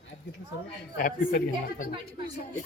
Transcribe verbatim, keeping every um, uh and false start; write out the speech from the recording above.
App विकत घ्यायला लागतात.